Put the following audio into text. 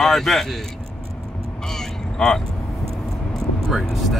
All right, bet. Shit. All right. I'm ready to stab.